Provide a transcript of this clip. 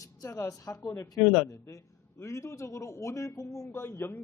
십자가 사건을 표현하는데 의도적으로 오늘 본문과